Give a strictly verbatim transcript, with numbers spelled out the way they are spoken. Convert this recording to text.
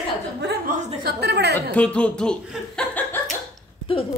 ପୁରା ମସ୍ତ। ସତରେ ବଢିଆ। ଥୁ ଥୁ ଥୁ।